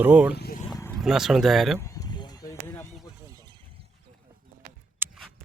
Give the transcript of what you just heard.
Road નાસણ જાય રહ્યો.